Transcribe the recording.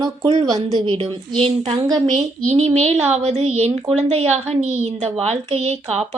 உனக்குள் வந்துவிடும். என் தங்கமே, இனிமேலாவது என் குழந்தையாக நீ இந்த வாழ்க்கையை காப்ப.